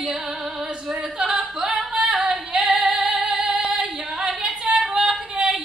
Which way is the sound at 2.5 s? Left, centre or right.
Right.